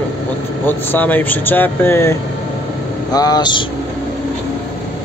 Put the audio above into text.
Od samej przyczepy aż.